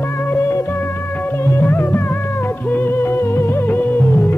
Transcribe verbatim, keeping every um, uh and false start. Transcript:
গানের মাঝে।